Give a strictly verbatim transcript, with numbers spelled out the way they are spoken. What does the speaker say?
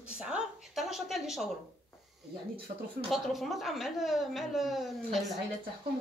تسعة حتى العشرة تاع اللي يشاوروا. يعني تفطروا في المطعم. تفطروا في المطعم مع مع الناس. العائلة تاعكم.